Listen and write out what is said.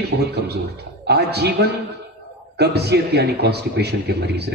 बहुत कमजोर था, आजीवन कब्जियत यानी कॉन्स्टिपेशन के मरीज।